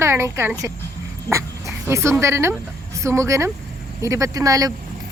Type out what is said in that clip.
വേണമെങ്കിൽ കാണിച്ചേ. ഈ സുന്ദരനും സുമുഖനും 24.